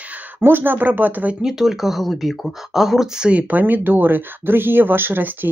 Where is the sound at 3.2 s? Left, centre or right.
Right.